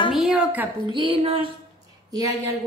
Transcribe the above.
Mío, capullinos, y hay algo.